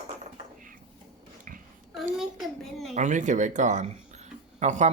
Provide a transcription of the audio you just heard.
เอาไม่เก็บไปไหน เอามีดเก็บไว้ก่อน เอาความ